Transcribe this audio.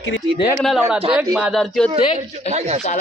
देख ना लौड़ा, देख मादरचोद, देख।